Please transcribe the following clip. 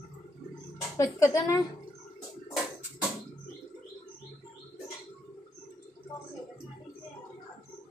ភ្លេចគិតណា។